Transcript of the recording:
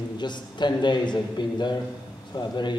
In just 10 days I've been there, so a very